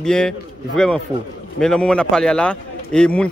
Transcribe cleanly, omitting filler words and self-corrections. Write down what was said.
Byen, vrèman fo. Men nan moman n ap pale a la, e moun.